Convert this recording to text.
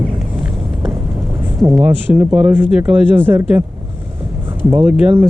Ulan şimdi paraşüt yakalayacağız derken balık gelmesin.